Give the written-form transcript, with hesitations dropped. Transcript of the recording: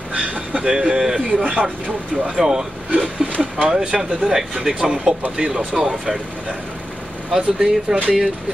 Det är 4,5 kronor tror jag. Ja, jag kände direkt. Det liksom hoppade till och så var det färdigt med det här. Alltså det är för att det är.